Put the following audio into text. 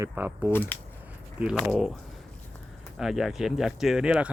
ป่าปูน ที่เรา อยากเห็นอยากเจอนี่แหละครับ